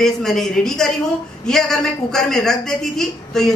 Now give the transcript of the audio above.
Base मैंने ready करी हूँ। ये अगर मैं कुकर में रख देती थी तो ये।